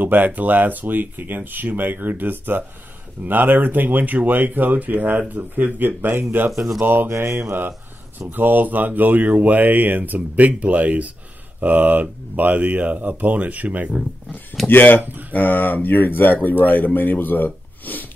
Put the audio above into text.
Go back to last week against Shoemaker. Just not everything went your way, Coach. You had some kids get banged up in the ball game, some calls not go your way, and some big plays by the opponent, Shoemaker. Yeah, you're exactly right. I mean, it was a